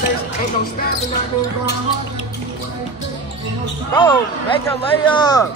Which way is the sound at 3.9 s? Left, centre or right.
Centre.